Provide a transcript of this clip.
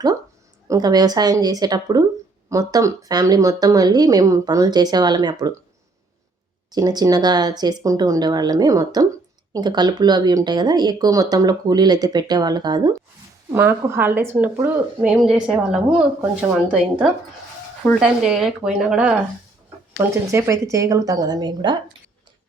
ఇంకా వ్యవసాయం చేసేటప్పుడు మొత్తం ఫ్యామిలీ మొత్తం మళ్ళీ మేము పనులు చేసేవాళ్ళమే. అప్పుడు చిన్న చిన్నగా చేసుకుంటూ ఉండేవాళ్ళమే మొత్తం. ఇంకా కలుపులు అవి ఉంటాయి కదా, ఎక్కువ మొత్తంలో కూలీలు అయితే పెట్టేవాళ్ళు కాదు. మాకు హాలిడేస్ ఉన్నప్పుడు మేము చేసేవాళ్ళము కొంచెం అంతో ఇంతో. ఫుల్ టైం చేయలేకపోయినా కూడా కొంచెం సేపు అయితే చేయగలుగుతాం కదా మేము కూడా.